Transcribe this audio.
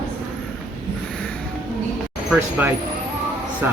First bite sa